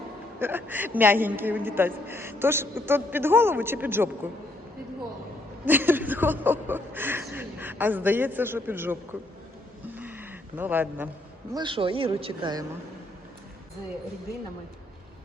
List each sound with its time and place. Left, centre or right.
0.3 s a woman's voice: centre
5.6 s speech: centre
9.9 s a sound: centre
11.5 s a woman's voice: centre